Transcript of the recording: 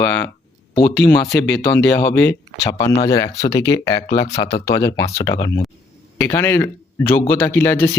প্রতি মাসে বেতন দেওয়া হবে 56,100 থেকে 1,77,500 টাকার মধ্যে। এখানে যোগ্যতা কী লাগছে?